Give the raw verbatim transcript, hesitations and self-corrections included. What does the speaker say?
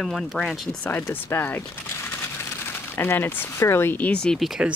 One branch inside this bag. And then it's fairly easy because